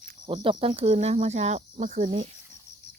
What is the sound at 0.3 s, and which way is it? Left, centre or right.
Speech, right.